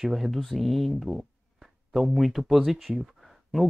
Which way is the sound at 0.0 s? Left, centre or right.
Centre.